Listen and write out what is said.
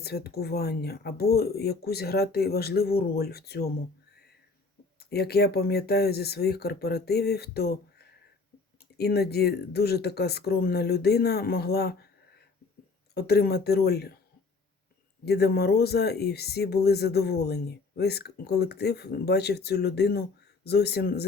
Святкування або якусь грати важливу роль в цьому. Як я пам'ятаю зі своїх корпоративів, то іноді дуже така скромна людина могла отримати роль Діда Мороза, і всі були задоволені. Весь колектив бачив цю людину зовсім з